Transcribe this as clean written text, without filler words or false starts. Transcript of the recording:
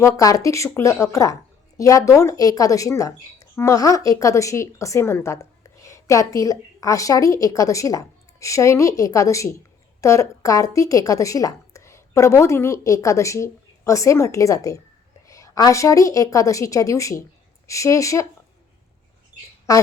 व कार्तिक शुक्ल 11 या दोन एकादशींना महाएकादशी असे म्हणतात. त्यातील आषाढी एकादशीला शयनी एकादशी तर कार्तिक एकादशीला प्रबोधिनी एकादशी असे म्हटले जाते. आषाढी एकादशीच्या दिवशी शेष.